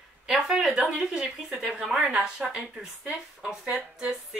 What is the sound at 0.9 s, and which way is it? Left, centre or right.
Speech, right.